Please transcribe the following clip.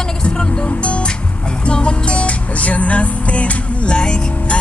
Nag-stroll doon. Ng kotse. 'Cause you're nothing like.